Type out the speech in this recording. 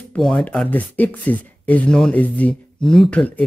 Point or this axis is known as the neutral